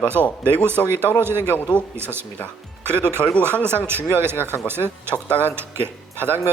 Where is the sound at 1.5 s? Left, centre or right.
Left.